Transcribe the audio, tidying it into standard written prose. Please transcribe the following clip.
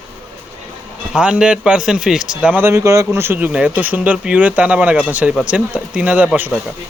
100% fixed, দামাদামি করার কোনো সুযোগ নেই। এত সুন্দর পিওরের তানাবানা কাতান শাড়ি পাচ্ছেন 3500 টাকা।